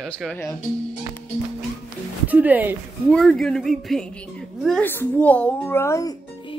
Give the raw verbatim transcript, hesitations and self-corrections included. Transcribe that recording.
Let's go ahead. Today, we're gonna be painting this wall right